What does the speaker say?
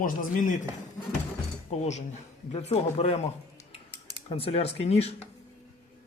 Можна змінити положення. Для цього беремо канцелярський ніж.